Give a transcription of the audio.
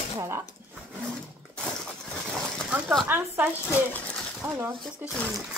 Voilà. Encore un sachet. Alors, qu'est-ce que j'ai mis?